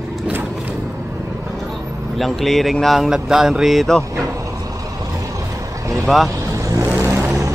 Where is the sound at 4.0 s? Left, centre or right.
Right.